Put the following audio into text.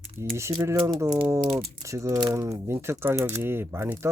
21년도 지금 민트 가격이 많이